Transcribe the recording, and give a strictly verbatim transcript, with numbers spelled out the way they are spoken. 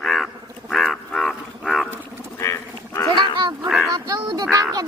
ସେଟା।